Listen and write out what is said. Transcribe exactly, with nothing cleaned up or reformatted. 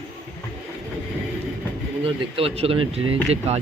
বন্ধুরা দেখতে পাচ্ছ এখানে ড্রেনের যে কাজ।